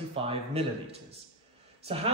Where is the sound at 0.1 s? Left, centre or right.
Centre.